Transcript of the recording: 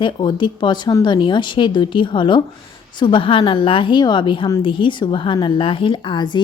অধিক পছন্দনীয়, সেই দুটি হল সুবহানাল্লাহি ওয়া বিহামদিহি সুবহানাল্লাহিল আজিম।